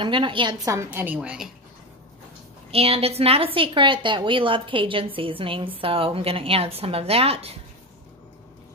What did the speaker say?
I'm going to add some anyway. And it's not a secret that we love Cajun seasoning, so I'm going to add some of that.